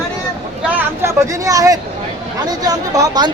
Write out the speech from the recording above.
आणि ज्या आमच्या भगिनी आहेत आणि जे आमचे बांधव.